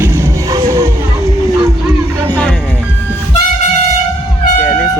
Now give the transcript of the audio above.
แกนี่